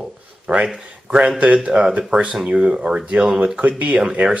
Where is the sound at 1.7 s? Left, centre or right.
Centre.